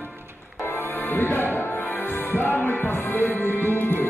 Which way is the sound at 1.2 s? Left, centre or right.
Left.